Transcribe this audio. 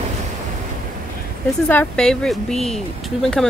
This is our favorite beach. We've been coming